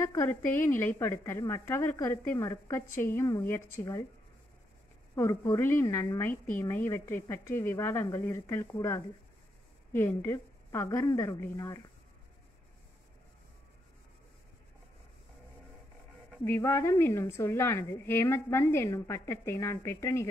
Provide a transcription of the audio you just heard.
கருத்தையே நிலைப்படுத்தல், மற்றவர் கருத்தை மறுக்கச் செய்யும் முயற்சிகள், ஒரு பொருளின் நன்மை தீமை இவற்றைப் பற்றிய விவாதங்கள் இருத்தல் கூடாது என்று பகர்ந்தருளினார். விவாதம் என்னும் சொல்லானது ஹேமத்பந்த் என்னும் பட்டத்தை நான் பெற்ற.